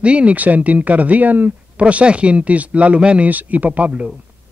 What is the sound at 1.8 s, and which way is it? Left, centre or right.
Speech, centre.